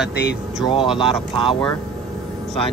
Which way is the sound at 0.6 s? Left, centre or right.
Centre.